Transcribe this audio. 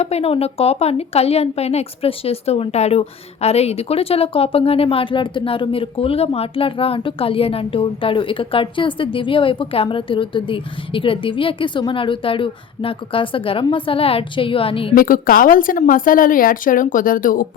పైన ఉన్న కోపాన్ని కళ్యాణ్ పైన ఎక్స్ప్రెస్ చేస్తూ ఉంటాడు. అరే ఇది కూడా చాలా కోపంగానే మాట్లాడుతున్నారు, మీరు కూల్గా మాట్లాడరా అంటూ కళ్యాణ్ అంటూ ఉంటాడు. ఇక కట్ చేస్తే దివ్య వైపు కెమెరా తిరుగుతుంది. ఇక్కడ దివ్యకి సుమన్ అడుగుతాడు, నాకు కాస్త గరం మసాలా యాడ్ చెయ్యు అని. మీకు కావాల్సిన మసాలాలు యాడ్ చేయడం కుదరదు, ఉప్పు.